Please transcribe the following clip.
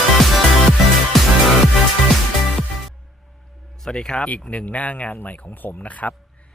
สวัสดีครับ อีกหนึ่งหน้างานใหม่ของผมนะครับ